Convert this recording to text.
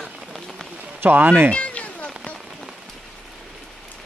저 안에.